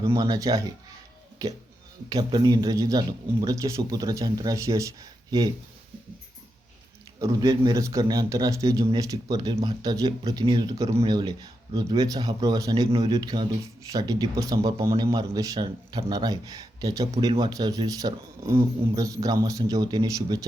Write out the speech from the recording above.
अभिमानाचे आहे. कॅप्टन इंद्रजित जाधव. उंब्रजच्या सुपुत्राचे आंतरराष्ट्रीय यश हे ऋग्वेद मिरजकरने आंतरराष्ट्रीय जिम्नॅस्टिक स्पर्धेत भारताचे प्रतिनिधित्व करून मिळवले. ऋग्वेदचा हा प्रवास अनेक नवोदित खेळाडूंसाठी दीपस्तंभाप्रमाणे मार्गदर्शक ठरणार आहे. त्याच्या पुढील वाटचालीस सर्व उंब्रज ग्रामस्थांच्या वतीने शुभेच्छा.